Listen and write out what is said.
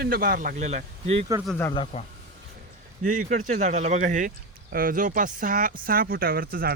प्रचंड बहार लागलेला आहे. हे इकडचं झाड दाखवा. हे इकडच्या झाडाला बघा, हे जवळपास 6 फुटावरचं झाड.